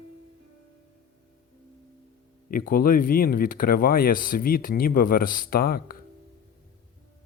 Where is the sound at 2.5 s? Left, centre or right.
Left.